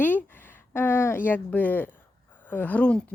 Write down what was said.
Якби ґрунт.